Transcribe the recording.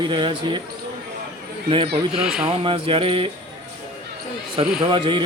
રહ્યા છીએ અને પવિત્ર શ્રાવણ માસ જ્યારે શરૂ થવા જઈ